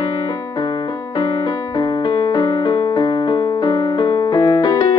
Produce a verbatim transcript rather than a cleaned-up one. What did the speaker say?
(no speech)